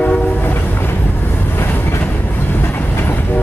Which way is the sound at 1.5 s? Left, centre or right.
Left.